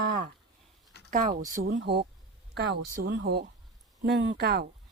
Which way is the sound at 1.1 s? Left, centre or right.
Right.